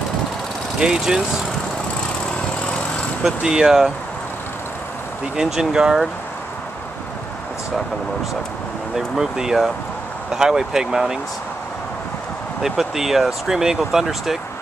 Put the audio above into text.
Gauges. Put the engine guard. Let's stop on the motorcycle. And they removed the highway peg mountings. They put the Screaming Eagle Thunderstick.